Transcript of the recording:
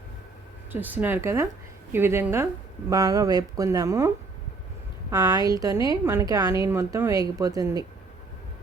చూస్తున్నారు కదా, ఈ విధంగా బాగా వేపుకుందాము. ఆ ఆయిల్తోనే మనకి ఆనియన్ మొత్తం వేగిపోతుంది.